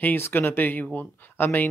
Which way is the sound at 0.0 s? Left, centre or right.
Left.